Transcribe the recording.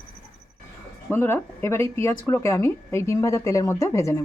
বন্ধুরা, এবার এই পেঁয়াজগুলোকে আমি এই ডিম ভাজা তেলের মধ্যে ভেজে নেব।